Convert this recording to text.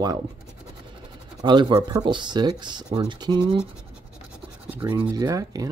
Wild. All right, looking for a purple 6, orange king, green jack, and